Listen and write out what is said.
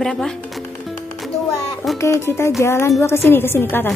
Berapa? 2. Oke, kita jalan 2 ke sini, ke sini, ke atas.